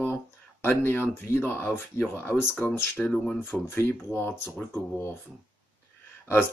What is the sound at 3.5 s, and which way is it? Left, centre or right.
Speech, left.